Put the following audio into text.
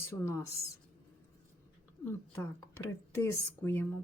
У нас отак притискуємо.